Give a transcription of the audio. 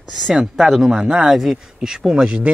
Sentado numa nave, espumas de